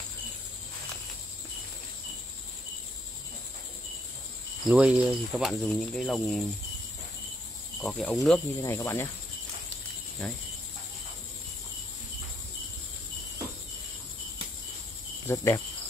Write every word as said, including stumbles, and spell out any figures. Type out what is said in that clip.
Nuôi thì các bạn dùng những cái lồng có cái ống nước như thế này các bạn nhé. Đấy. Rất đẹp.